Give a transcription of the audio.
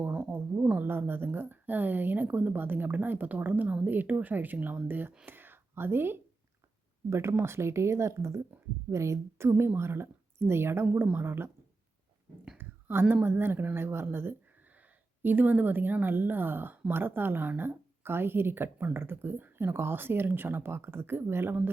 போனோம். அவ்வளோ நல்லா இருந்ததுங்க. எனக்கு வந்து பார்த்திங்க அப்படின்னா, இப்போ தொடர்ந்து நான் வந்து 8 வருஷம் ஆயிடுச்சுங்களா வந்து, அதே பெட்ரோமாஸ் லைட்டே தான் இருந்தது. வேறு எதுவுமே மாறலை. இந்த இடம் கூட மாறலை. அந்த மாதிரி தான் எனக்கு நினைவாக இருந்தது. இது வந்து பார்த்திங்கன்னா நல்லா மரத்தாலான காய்கறி கட் பண்ணுறதுக்கு எனக்கு ஆசையாக இருந்துச்சு. ஆனால் பார்க்குறதுக்கு விலை வந்து.